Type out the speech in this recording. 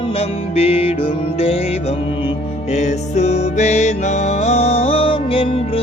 நம்பிடும் தெய்வம் இயேசுவே நான் என்று.